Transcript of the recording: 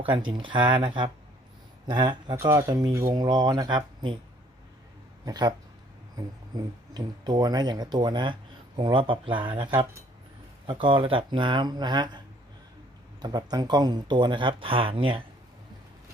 กันสินค้านะครับ นะฮะแล้วก็จะมีวงล้อนะครับนี่ นะครับ หนึ่งตัวนะอย่างละตัวนะวงล้อปรับหลานะครับ แล้วก็ระดับน้ำนะฮะ สำหรับตั้งกล้องหนึ่งตัวนะครับฐานเนี่ย